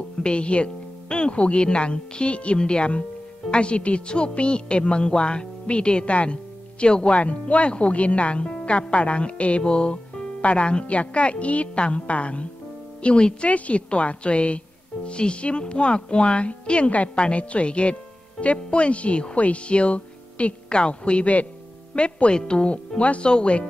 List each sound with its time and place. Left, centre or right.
0.2 s a woman's voice: left